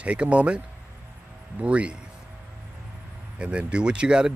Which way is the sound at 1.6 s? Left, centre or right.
Centre.